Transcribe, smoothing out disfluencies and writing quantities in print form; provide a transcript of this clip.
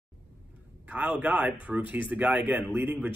Kyle Guy proved he's the guy again, leading